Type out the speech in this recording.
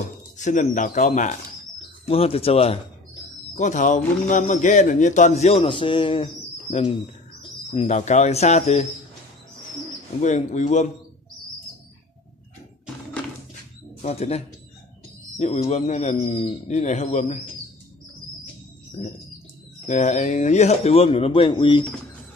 Se ninh ndau gaux maac, mbuo hnangv deix zoux aqv. Gorngv taux mbuo maiv nqaeqv naaic nyei dorn nziouv nor se ninh ndau gaux aengx saa deix, mbuo aengx uix wuom. Gorngv deix naaiv, yie uix wuom naaiv, yie hopv wuom naaiv. Yie hopv deix wuom nor mbuo aengx uix.